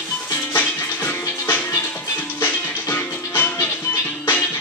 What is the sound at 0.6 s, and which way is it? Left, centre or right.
Music, left.